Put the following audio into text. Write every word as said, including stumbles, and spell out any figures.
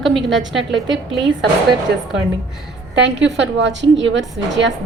మీకు నచ్చినట్లయితే please subscribe చేసుకోండి. Thank you for watching. Yours Vijaya's.